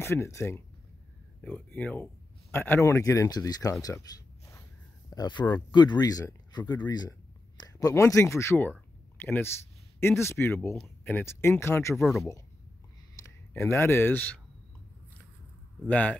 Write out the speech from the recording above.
Infinite thing. You know, I don't want to get into these concepts for a good reason, for good reason. But one thing for sure, and it's indisputable and it's incontrovertible, and that is that